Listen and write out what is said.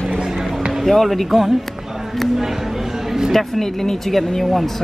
They're already gone. Definitely need to get the new ones.